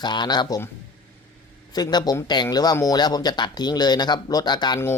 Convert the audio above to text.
ขานะครับผม ซึ่งถ้าผมแต่งหรือว่าโมแล้วผมจะตัดทิ้งเลยนะครับลดอาการง